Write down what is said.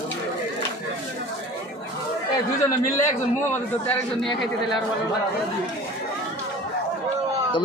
দুজনে মিললে একজন মুহম্মদ তো আরেকজন নিয়ে খাইতে দিলে আর ভালো লাগে।